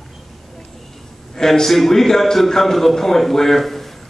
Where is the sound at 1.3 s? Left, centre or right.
Centre.